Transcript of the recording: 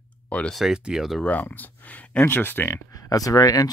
or the safety of the realms. Interesting. That's a very